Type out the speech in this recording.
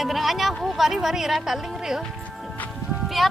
Aña ho bari bari era kaling reyo. Pyar.